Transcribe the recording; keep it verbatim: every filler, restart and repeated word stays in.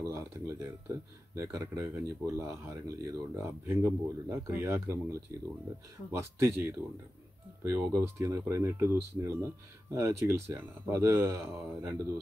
പദാർത്ഥങ്ങൾ ചേർത്ത് കർക്കിടക കഞ്ഞി പോലുള്ള ആഹാരങ്ങൾ ചെയ്തുകൊണ്ട്, അഭ്യംഗം പോലുള്ള ക്രിയാക്രമങ്ങൾ ചെയ്തുകൊണ്ട്, വസ്തി ചെയ്തുകൊണ്ട്, ഇപ്പോൾ യോഗവസ്തി എന്നൊക്കെ പറയുന്ന എട്ട് ദിവസം നീളുന്ന ചികിത്സയാണ്. അപ്പോൾ അത് രണ്ട് ദിവസം.